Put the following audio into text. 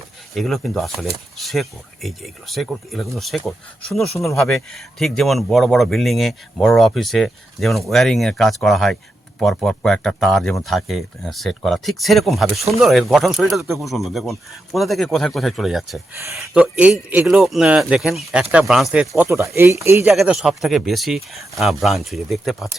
এগুলো কিন্তু আসলে শেকড়, এই যে এগুলো শেকড়, এগুলো কিন্তু শেকড় সুন্দর সুন্দরভাবে, ঠিক যেমন বড় বড় বিল্ডিংয়ে, বড় বড় অফিসে যেমন ওয়্যারিংয়ের কাজ করা হয়, পরপর কয়েকটা তার যেমন থাকে সেট করা, ঠিক সেরকমভাবে সুন্দর এর গঠন শৈলীটা তো খুব সুন্দর। দেখুন কোথা থেকে কোথায় কোথায় চলে যাচ্ছে। তো এগুলো দেখেন একটা ব্রাঞ্চ থেকে কতটা, এই জায়গাতে সব থেকে বেশি ব্রাঞ্চ হয়েছে দেখতে পাচ্ছেন।